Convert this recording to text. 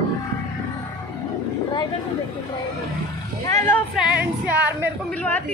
Driver को देखिए, driver. Hello friends, यार मेरे को मिलवाती।